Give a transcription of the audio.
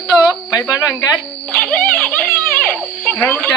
તો ભાઈબંધ અંગાત. રણુજા.